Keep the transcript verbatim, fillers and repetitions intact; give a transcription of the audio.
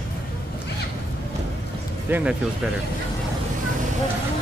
Damn, that feels better.